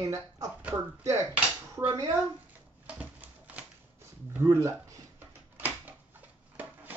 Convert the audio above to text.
Upper Deck Premier. Good luck.